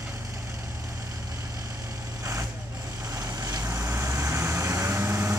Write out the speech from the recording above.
(no speech)